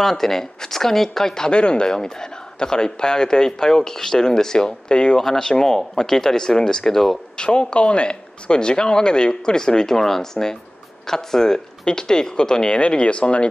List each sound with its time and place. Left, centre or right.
0.0 s speech: centre
1.5 s speech: left
5.2 s speech: centre
7.3 s speech: left